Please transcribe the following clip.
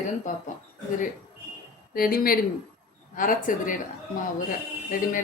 பார்ப்போம். இது ரெடிமேடு அரைச்சது மாவு ரெடிமேட்.